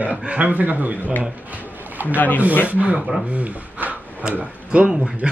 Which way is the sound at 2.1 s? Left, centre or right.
Left.